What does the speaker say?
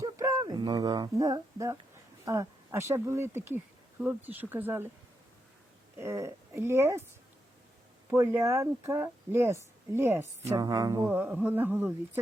Все правильно. Ну да. Да. А ще були такі хлопці, що казали, ліс, полянка, ліс, ліс. Це Ага, ну. бо на голові. Це.